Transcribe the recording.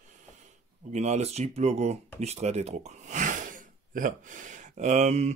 Originales Jeep-Logo, nicht 3D-Druck. Ja.